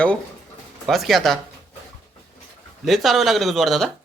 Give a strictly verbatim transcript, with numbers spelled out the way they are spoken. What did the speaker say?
हो बस की आता लय चालवायला लागलं का जोर दादा.